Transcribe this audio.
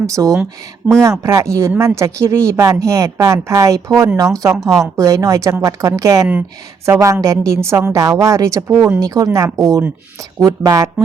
สูง เมืองพระยืน มัญจาคีรี บ้านแฮด บ้านไผ่ โพนหนองสองห้อง เปือยน้อย จังหวัดขอนแก่น สว่างแดนดิน ส่องดาว วาริชภูมิ นิคมน้ำอูน กุดบาก